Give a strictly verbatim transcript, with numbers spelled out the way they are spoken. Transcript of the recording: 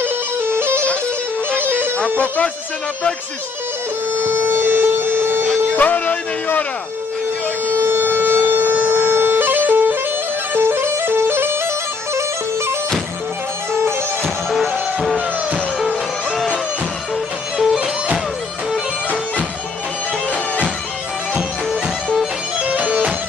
Αποφάσισε να παίξεις. Τώρα είναι η ώρα.